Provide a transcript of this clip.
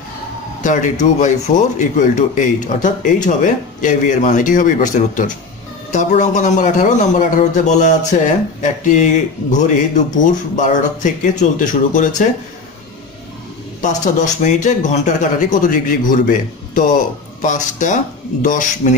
32 by 4 equal to 8, অর্থাৎ 8 হবে A B এর মান। এটি হবে এই প্রশ্নের উত্তর। তারপর অঙ্ক নাম্বার 18। নাম্বার 18-তে বলা আছে একটি ঘড়ি দুপুর 12টা থেকে চলতে শুরু করেছে, 5টা 10 মিনিটে ঘন্টার কাঁটাটি কত ডিগ্রি ঘুরবে? তো 5টা 10 মিনিট।